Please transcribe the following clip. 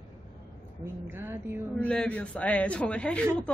윙가디움 레비오사. 예, 저는 해리포터.